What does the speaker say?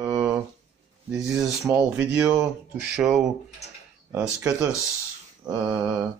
This is a small video to show Scutters.